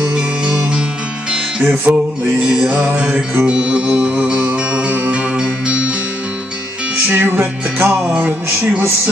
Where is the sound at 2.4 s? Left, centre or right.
Centre.